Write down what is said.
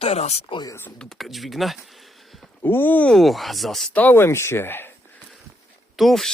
Teraz, o Jezu, dupkę dźwignę. Uuu, zastałem się. Tu.